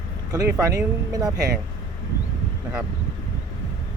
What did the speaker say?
คันเร่งไฟฟ้านี้ไม่น่าแพง นะครับ